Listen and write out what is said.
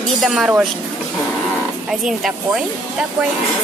Вида мороженого. Один такой, такой.